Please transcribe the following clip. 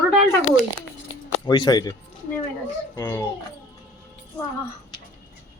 ডালটা কই? ওই সাইডে। নেমে গেছে। হুম। বাহ।